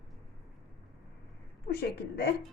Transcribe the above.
Bu şekilde.